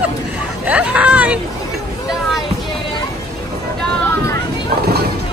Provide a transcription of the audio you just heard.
Hi.